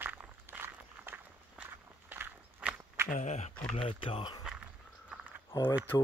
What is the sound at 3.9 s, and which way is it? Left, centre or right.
Speech, left.